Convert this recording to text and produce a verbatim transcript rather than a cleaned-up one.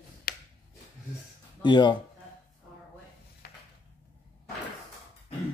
Not Yeah. that far away.